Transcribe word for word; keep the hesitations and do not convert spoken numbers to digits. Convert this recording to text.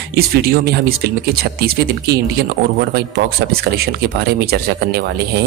इस वीडियो में हम इस फिल्म के छत्तीसवें दिन के इंडियन और world wide box office collection के बारे में चर्चा करने वाले हैं।